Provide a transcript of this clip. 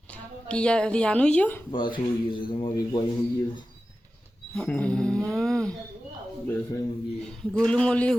કિયા રિયાનું ગયો. પાછું ગયું છે તમારે એક બાજુ ગયું. ગુલુમોલી.